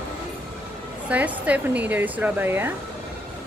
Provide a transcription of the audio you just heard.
Saya Stephanie dari Surabaya.